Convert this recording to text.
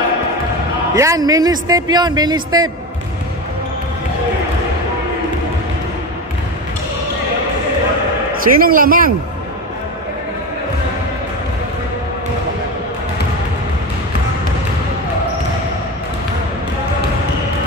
Yan, mini step yon, mini step. Sinong lamang?